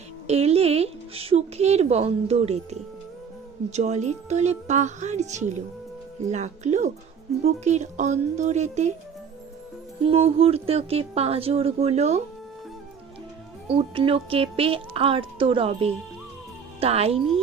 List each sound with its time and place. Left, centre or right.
0.3 s speech: right
10.0 s speech: right
13.7 s speech: right